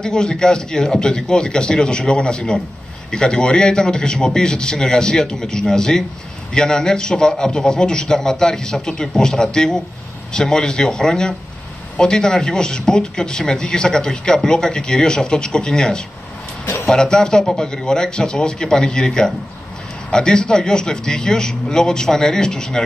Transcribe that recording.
Στράτηγος δικάστηκε από το Ειδικό Δικαστήριο των Συλλόγων Αθηνών. Η κατηγορία ήταν ότι χρησιμοποίησε τη συνεργασία του με τους Ναζί για να ανέλθει από το βαθμό του συνταγματάρχη σε αυτό του υποστρατήγου σε μόλις 2 χρόνια, ότι ήταν αρχηγός της ΜΠΟΥΤ και ότι συμμετείχε στα κατοχικά μπλόκα και κυρίως σε αυτό της Κοκκινιάς. Παρά τα αυτά, ο Παπαγρηγοράκης αθωώθηκε πανηγυρικά. Αντίθετα, ο γιος του Ευτύχιος, λόγω της φανερής του συνεργασίας